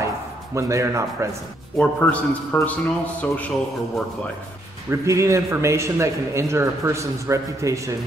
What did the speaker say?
When they are not present. Or person's personal, social, or work life. Repeating information that can injure a person's reputation.